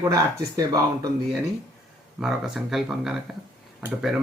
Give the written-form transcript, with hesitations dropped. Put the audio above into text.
కూడా అర్చిస్తే బాగుంటుంది అని మరొక సంకల్పం కనుక అటు.